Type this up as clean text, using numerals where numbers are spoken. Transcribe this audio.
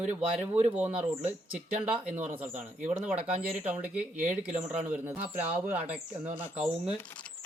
ഒരു വരവൂര് പോകുന്ന റൂട്ടിൽ ചിറ്റണ്ട എന്ന് പറഞ്ഞ സ്ഥലത്താണ്. ഇവിടുന്ന് വടക്കാഞ്ചേരി ടൗണിലേക്ക് 7 കിലോമീറ്ററാണ് വരുന്നത്. ആ പ്ലാവ് അട എന്ന് പറഞ്ഞാൽ കവുങ്ങ്,